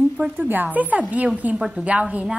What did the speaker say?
Em Portugal. Vocês sabiam que em Portugal reina